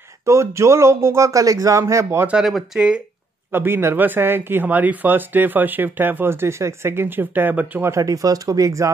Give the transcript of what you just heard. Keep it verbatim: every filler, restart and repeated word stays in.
तो जो लोगों का कल एग्ज़ाम है, बहुत सारे बच्चे अभी नर्वस हैं कि हमारी first day first shift है, first day second shift है, बच्चों का थर्टी फर्स्ट को भी एग्ज़ाम।